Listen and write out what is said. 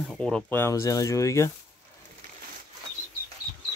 O'rab qo'yamiz yana joyiga.